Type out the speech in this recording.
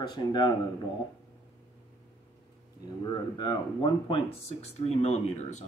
Pressing down on it at all. And we're at about 1.63 millimeters.